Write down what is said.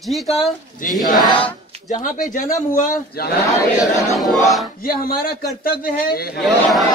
जी का जहाँ पे जन्म हुआ, ये हमारा कर्तव्य है।